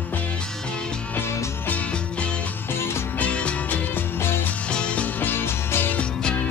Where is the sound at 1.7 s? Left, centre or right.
Left.